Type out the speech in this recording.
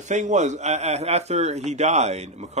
The thing was, after he died,